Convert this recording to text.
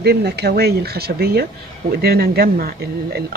استخدمنا كوايل خشبية وقدرنا نجمع.